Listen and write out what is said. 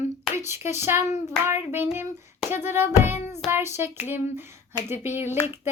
Üç köşem var benim, çadıra benzer şeklim. Hadi birlikte.